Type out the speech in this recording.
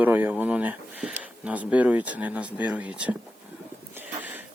Воно не назбирується, не назбирується.